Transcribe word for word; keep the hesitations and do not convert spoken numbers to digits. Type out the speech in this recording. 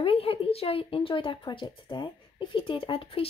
I really hope that you enjoyed our project today. If you did, I'd appreciate